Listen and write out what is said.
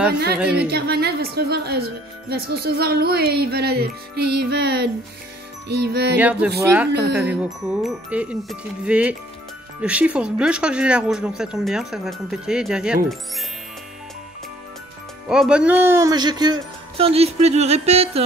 Et le Carvanha va se recevoir l'eau et il va Gardevoir, qu'on n'a pas vu beaucoup. Et une petite V. Le chiffre bleu, je crois que j'ai la rouge, donc ça tombe bien, ça va compléter. Et derrière. Oh. Oh bah non, mais j'ai que... C'est un display de répète.